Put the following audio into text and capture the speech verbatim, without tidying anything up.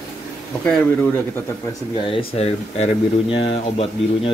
Oke, air biru udah kita tetesin guys. Air, air birunya, obat birunya.